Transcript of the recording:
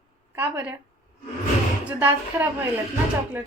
का बरं? तुझे दात खराब व्हायलात ना चॉकलेट.